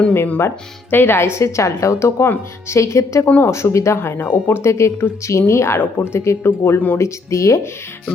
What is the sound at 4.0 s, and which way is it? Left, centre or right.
A woman's voice, left.